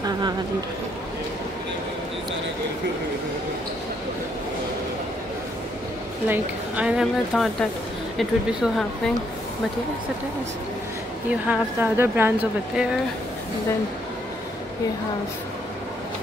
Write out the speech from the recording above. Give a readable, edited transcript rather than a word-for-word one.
And like, I never thought that it would be so happening, but yes, it is. You have the other brands over there, and then you have.